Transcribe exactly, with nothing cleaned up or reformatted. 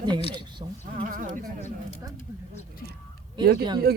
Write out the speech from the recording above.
네, 육식성. 여기 여기.